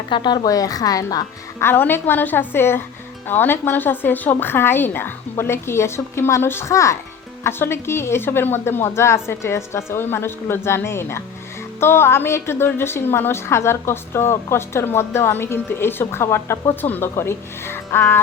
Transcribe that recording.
কাটার বয়ে খায় না। আর অনেক মানুষ আছে এসব খায় না, বলে কি এসব কি মানুষ খায়? আসলে কি এসবের মধ্যে মজা আছে, টেস্ট আছে, ওই মানুষগুলো জানেই না। তো আমি একটু ধৈর্যশীল মানুষ, হাজার কষ্টের মধ্যেও আমি কিন্তু এইসব খাবারটা পছন্দ করি। আর।